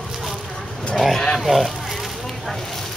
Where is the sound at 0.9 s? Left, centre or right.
Centre.